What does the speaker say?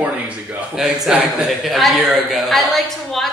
Mornings ago. Exactly, a year ago. I like to watch.